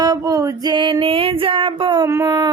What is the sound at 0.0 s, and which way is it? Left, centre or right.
Music, centre.